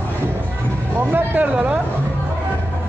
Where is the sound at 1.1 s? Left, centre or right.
Right.